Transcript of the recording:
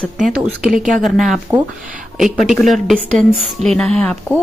सकते हैं। तो उसके लिए क्या करना है, आपको एक पर्टिकुलर डिस्टेंस लेना है आपको।